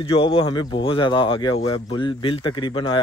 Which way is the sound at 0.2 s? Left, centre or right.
Left.